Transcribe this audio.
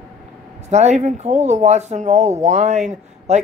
It's not even cool to watch them all whine like